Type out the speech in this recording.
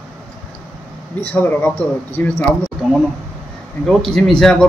20,000 rok abo to kisa misa abo tongo no. Hingke o kisa misa borok.